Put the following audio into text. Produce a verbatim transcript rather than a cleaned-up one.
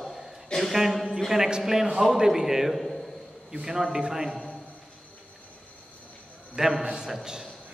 You can, you can explain how they behave, you cannot define them as such.